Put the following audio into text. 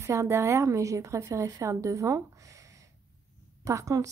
Faire derrière, mais j'ai préféré faire devant. Par contre,